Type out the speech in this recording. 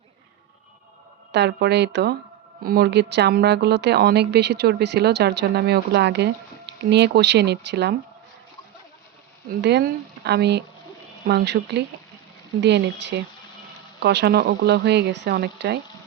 তারপরে এই তো মুরগির চামড়াগুলোতে অনেক বেশি চর্বি ছিল, যার জন্য আমি ওগুলো আগে নিয়ে কষিয়ে নিচ্ছিলাম। দেন আমি মাংসগুলি দিয়ে নিচ্ছি। কষানো ওগুলো হয়ে গেছে অনেকটাই।